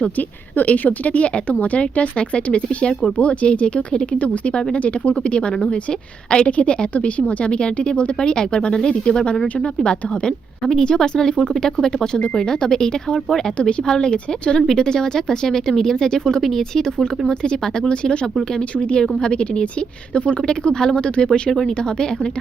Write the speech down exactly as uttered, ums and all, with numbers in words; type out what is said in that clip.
সবজি। তো এই সবজিটা দিয়ে এত মজার একটা snacks item recipe share করবো যে যে কেউ খেলে কিন্তু বুঝতেই পারবে না যে এটা ফুলকপি দিয়ে বানানো হয়েছে। আর এটা খেতে এত বেশি মজা, আমি গ্যারান্টি দিয়ে বলতে পারি একবার বানালে দ্বিতীয়বার বানানোর জন্য আপনি বাধ্য হবেন। আমি নিজেও পার্সোনালি ফুলকপিটা খুব একটা পছন্দ করি না, তবে এইটা খাওয়ার পর এত বেশি ভালো লেগেছে। চলুন ভিডিওতে যাওয়া যাক। ফার্স্টে আমি একটা মিডিয়াম সাইজের ফুলকপি নিয়েছি। তো ফুলকপির মধ্যে যে পাতাগুলো ছিল সবগুলোকে আমি ছুরি দিয়ে এরকমভাবে কেটে নিয়েছি। তো ফুলকপিটাকে খুব ভালো মতো ধুয়ে পরিষ্কার করে নিতে হবে। এখন একটা